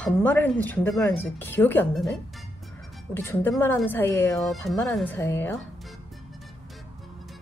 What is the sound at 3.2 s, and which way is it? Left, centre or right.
Speech, centre.